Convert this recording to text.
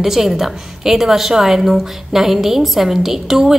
ചെയ്തത്. ഏത് വർഷമായിരുന്നു? 1972.